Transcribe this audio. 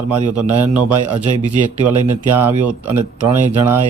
માર્યો હતો. નયનનો ભાઈ અજય બીજી એક્ટિવા લઈને ત્યાં આવ્યો અને ત્રણેય જણાએ.